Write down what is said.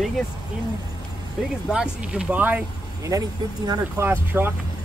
Biggest backseat you can buy in any 1500 class truck.